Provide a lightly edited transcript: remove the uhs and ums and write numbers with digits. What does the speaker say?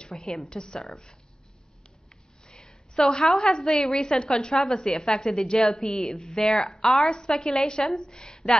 For him to serve. So how has the recent controversy affected the JLP? There are speculations that